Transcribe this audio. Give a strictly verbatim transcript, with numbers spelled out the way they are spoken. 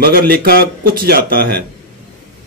मगर लिखा कुछ जाता है।